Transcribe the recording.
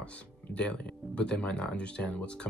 Daily, but they might not understand what's coming.